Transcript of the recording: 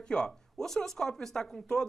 Aqui, ó. O osciloscópio está com todo